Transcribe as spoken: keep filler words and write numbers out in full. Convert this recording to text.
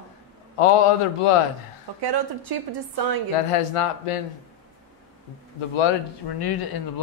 All other blood Qualquer outro tipo de sangue that has not been the blood renewed in the blood.